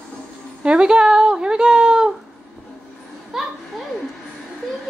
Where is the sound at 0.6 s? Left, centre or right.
Centre.